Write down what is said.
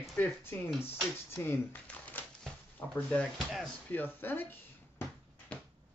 15-16 Upper Deck SP Authentic.